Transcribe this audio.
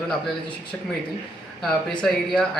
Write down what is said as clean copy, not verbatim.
आपल्याला जे शिक्षक मिळतील, पेसा एरिया.